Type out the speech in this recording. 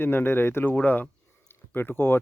రైతులు కూడా పెట్టుకోవచ్చు.